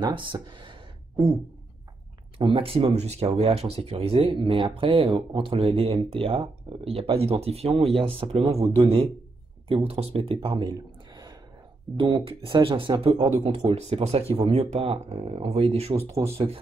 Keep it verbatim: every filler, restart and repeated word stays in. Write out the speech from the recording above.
N A S ou au maximum jusqu'à O V H en sécurisé, mais après, euh, entre les M T A, euh, il n'y a pas d'identifiant, il y a simplement vos données que vous transmettez par mail. Donc ça, c'est un peu hors de contrôle. C'est pour ça qu'il vaut mieux pas, euh, envoyer des choses trop secrètes.